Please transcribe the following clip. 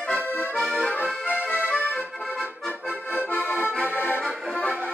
(no speech)